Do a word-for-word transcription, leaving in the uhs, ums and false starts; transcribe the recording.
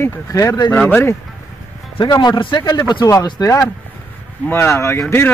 خیر دی. برابر. څنګه موټر سایکل دې په څو واغستو یار؟ مړه غږ ډېر.